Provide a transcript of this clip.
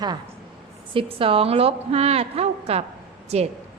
ค่ะ 12 ลบ 5 เท่ากับ 7